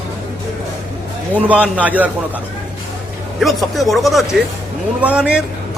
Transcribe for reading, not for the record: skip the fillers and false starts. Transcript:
মোহনবাগান না জেতার কোনো কারণ নেই। এবং সবথেকে বড় কথা হচ্ছে মোহনবাগানের